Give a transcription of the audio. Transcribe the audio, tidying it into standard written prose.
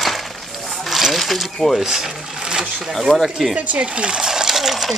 Isso depois. Agora aqui. Um instantinho aqui.